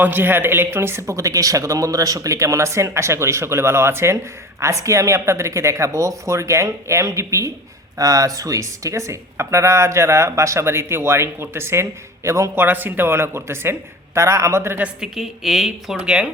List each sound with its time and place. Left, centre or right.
0.0 s speech: right
1.1 s speech: right
7.9 s speech: right
12.5 s speech: right
15.0 s speech: centre